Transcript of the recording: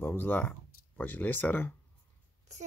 Vamos lá. Pode ler, Sara?